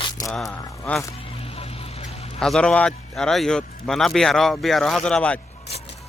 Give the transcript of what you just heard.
Wah, wah. Hajora baj, aro iyot bana Biharo, Biharo hajora baj.